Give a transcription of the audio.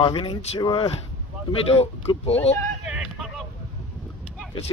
Driving into the middle, good ball. Gets